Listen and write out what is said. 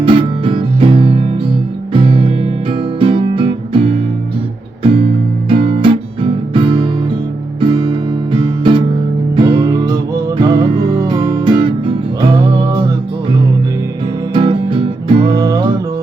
বলবো না গো আর কোনোদিন ভালো।